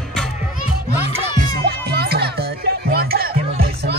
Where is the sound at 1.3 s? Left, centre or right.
Right.